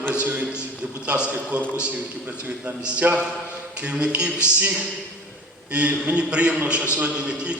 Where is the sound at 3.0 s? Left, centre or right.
Right.